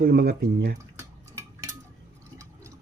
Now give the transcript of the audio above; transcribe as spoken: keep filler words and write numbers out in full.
Po yung mga pinya.